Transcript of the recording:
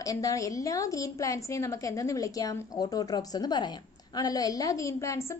എന്താണ്? എല്ലാ ഗ്രീൻ പ്ലാന്റ്സിനെയും നമുക്ക് എന്തെന്ന് വിളിക്കാം? ഓട്ടോട്രോപ്സ് എന്ന് പറയാം ആണല്ലോ. എല്ലാ ഗ്രീൻ പ്ലാന്റ്സും.